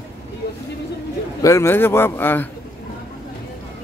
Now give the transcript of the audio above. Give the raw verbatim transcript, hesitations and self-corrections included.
Espérenme, déjeme, voy a...